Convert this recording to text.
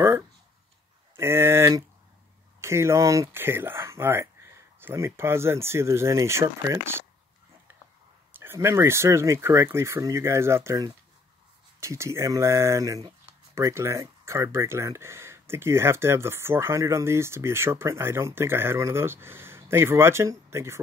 And Kalong Kayla. All right. So let me pause that and see if there's any short prints. If memory serves me correctly from you guys out there in TTM land and Breakland, card breakland, I think you have to have the 400 on these to be a short print. I don't think I had one of those. Thank you for watching. Thank you for